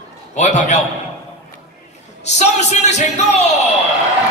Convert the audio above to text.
各位朋友，心酸的情歌。